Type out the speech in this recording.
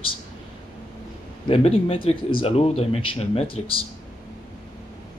The embedding matrix is a low-dimensional matrix.